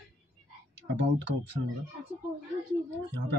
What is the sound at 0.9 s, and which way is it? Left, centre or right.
Speech, right.